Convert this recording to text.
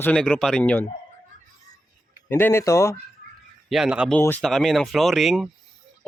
Negro pa rin yun. And then ito, yan, nakabuhos na kami ng flooring.